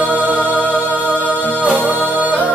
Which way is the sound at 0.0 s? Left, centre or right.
Right.